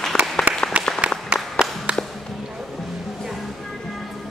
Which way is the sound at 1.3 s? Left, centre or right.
Right.